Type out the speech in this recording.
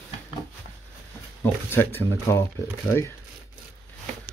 Not protecting the carpet, okay?